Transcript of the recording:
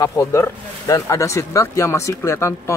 Cup holder, dan ada seat belt yang masih kelihatan.